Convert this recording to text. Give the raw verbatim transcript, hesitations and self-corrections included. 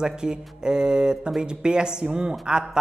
Aqui é, também de P S um, Atari.